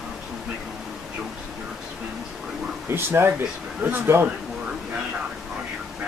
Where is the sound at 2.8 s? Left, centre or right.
Right.